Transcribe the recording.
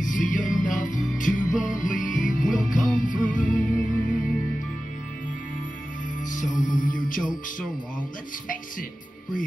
Easy enough to believe we'll come through. So your jokes are all, let's face it, real.